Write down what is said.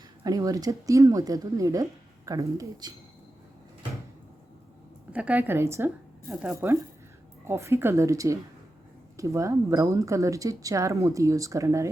आणि वरच्या 3 मोत्यातून निडल काढून घ्यायची. आता काय करायचं, आता आपण कॉफी कलरचे किंवा ब्राऊन कलरचे 4 मोती यूज करणार आहे.